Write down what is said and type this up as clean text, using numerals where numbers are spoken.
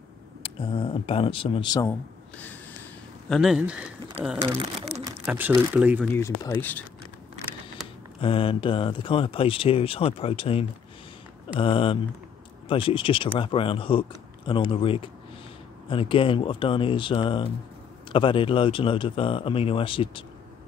And balance them and so on. And then, absolute believer in using paste. And the kind of paste here is high protein. Basically, it's just to wrap around hook and on the rig. And again, what I've done is I've added loads and loads of amino acid.